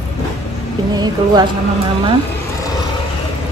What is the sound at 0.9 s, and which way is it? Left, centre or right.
Speech, centre.